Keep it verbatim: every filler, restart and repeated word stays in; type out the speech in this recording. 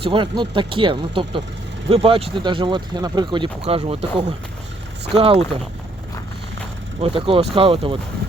Ну таке, ну тобто, ви бачите, даже от я на прикладі покажу от такого скаута. От такого скаута, от.